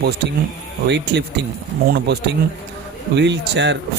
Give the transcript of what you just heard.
Posting, weight lifting மூணு posting, wheel chair.